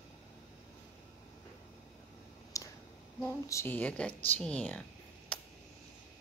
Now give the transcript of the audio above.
Bom dia, gatinha.